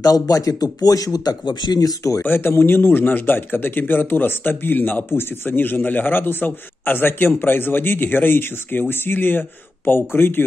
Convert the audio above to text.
Долбать эту почву так вообще не стоит. Поэтому не нужно ждать, когда температура стабильно опустится ниже 0 градусов, а затем производить героические усилия по укрытию.